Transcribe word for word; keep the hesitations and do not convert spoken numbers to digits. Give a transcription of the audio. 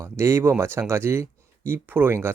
네이버 마찬가지 이 퍼센트인가.